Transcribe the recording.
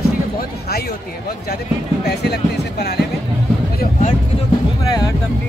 बहुत हाई होती है, बहुत ज़्यादा पैसे लगते हैं इसे बनाने में। और जो अर्थ जो घूम रहा है, अर्थ अपनी।